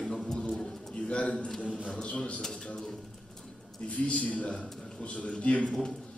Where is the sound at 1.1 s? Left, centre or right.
Left.